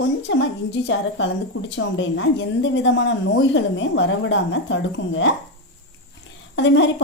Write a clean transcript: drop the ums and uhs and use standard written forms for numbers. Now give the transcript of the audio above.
கொஞ்சமாக இஞ்சி சாறை கலந்து குடித்தோம் அப்படின்னா எந்த விதமான நோய்களுமே வரவிடாமல் தடுக்குங்க. அதே மாதிரி.